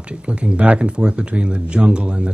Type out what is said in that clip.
Looking back and forth between the jungle and the